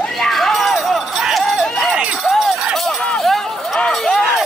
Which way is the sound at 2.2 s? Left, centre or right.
Centre.